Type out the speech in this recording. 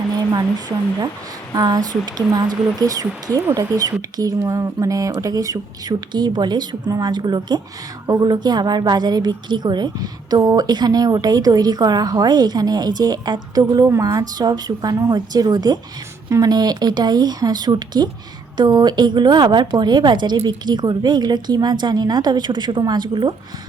এখানে মানুষজনরা শুটকি মাছগুলোকে শুকিয়ে ওটাকে শুটকির মানে ওটাকে শুটকিই বলে শুকনো মাছগুলোকে, ওগুলোকে আবার বাজারে বিক্রি করে। তো এখানে ওটাই তৈরি করা হয়। এখানে এই যে এতগুলো মাছ সব শুকানো হচ্ছে রোদে, মানে এটাই শুটকি। তো এগুলো আবার পরে বাজারে বিক্রি করবে। এগুলো কী মাছ জানি না, তবে ছোটো ছোটো মাছগুলো।